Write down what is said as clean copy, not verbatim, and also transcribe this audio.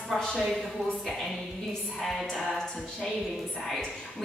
Brush over the horse, get any loose hair, dirt and shavings out.